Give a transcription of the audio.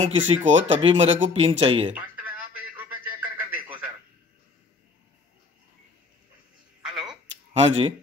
किसी को तभी मेरे को पिन चाहिए। फर्स्ट में आप 1 रुपये चेक कर कर देखो सर। हेलो। हाँ जी।